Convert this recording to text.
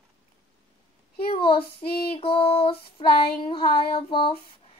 He was seagulls flying high above.